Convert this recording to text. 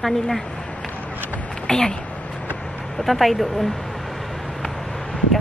Kanila. Ay, ay. Punta tayo doon.